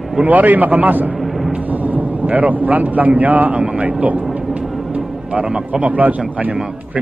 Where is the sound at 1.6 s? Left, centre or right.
Right.